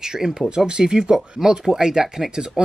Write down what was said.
Extra inputs. Obviously, if you've got multiple ADAT connectors